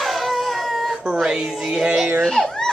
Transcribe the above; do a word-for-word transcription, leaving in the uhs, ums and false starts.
Crazy hair.